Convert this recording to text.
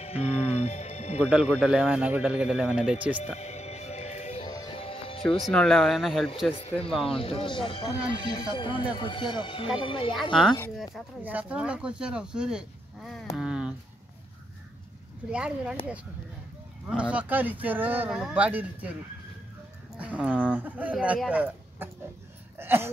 గుడ్డలు గుడ్డలు ఏమైనా గుడ్డలు గిడ్డలు ఏమైనా తెచ్చిస్తా. చూసిన వాళ్ళు ఎవరైనా హెల్ప్ చేస్తే బాగుంటుంది. సత్రంలోకి వచ్చారు ఒకసారి. రెండు సొక్కాలు ఇచ్చారు, రెండు బాడీలు ఇచ్చారు.